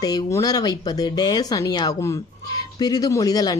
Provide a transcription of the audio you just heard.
உணர வைப்பது டேஸ் அணியாகும். பிறிது மொழிதல் அணி.